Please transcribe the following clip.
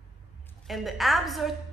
And the abs are